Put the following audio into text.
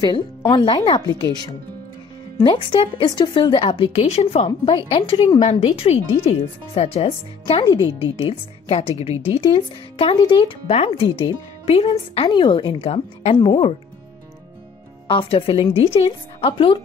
Fill online application. Next step is to fill the application form by entering mandatory details such as candidate details, category details, candidate bank detail, parents' annual income, and more. After filling details, upload.